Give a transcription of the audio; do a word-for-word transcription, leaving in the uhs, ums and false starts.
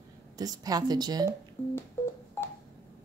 This pathogen.